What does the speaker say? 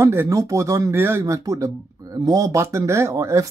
There's no Photon here. You must put the more button there or F.